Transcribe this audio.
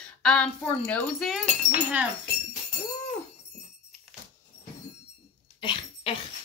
For noses, we have... Ooh,